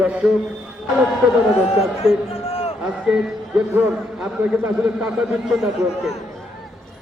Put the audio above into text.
দর্শক উত্তেজনা হচ্ছে আজকে। আজকে যে ড্রোন, আপনারা কিন্তু আসলে টাকা দিচ্ছেন না ড্রোনকে।